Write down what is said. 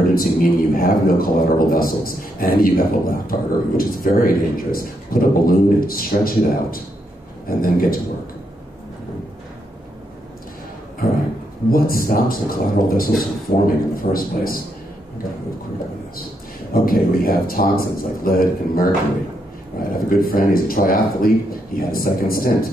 Emergency, meaning you have no collateral vessels and you have a blocked artery, which is very dangerous. Put a balloon and stretch it out, and then get to work. All right, what stops the collateral vessels from forming in the first place? I gotta move quick on this. Okay, we have toxins like lead and mercury. Right? I have a good friend, he's a triathlete. He had a second stent.